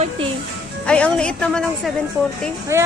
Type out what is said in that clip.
Ay, ang liit naman ng 740. Kaya.